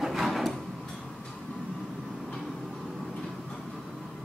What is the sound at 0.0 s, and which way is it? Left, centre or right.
Drawer open or close, centre.